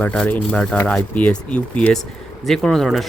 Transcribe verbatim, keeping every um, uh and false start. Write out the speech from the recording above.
Inverter, inverter, I P S, U P S, যে কোনো ধরনের।